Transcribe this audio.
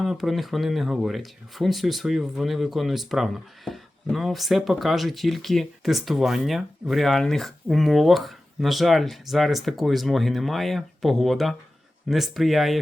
Про них вони не говорять. Функцію свою вони виконують справно. Но все покаже тільки тестування в реальних умовах. На жаль, зараз такої змоги немає. Погода не сприяє.